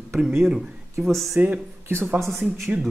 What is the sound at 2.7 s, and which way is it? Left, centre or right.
Speech, right.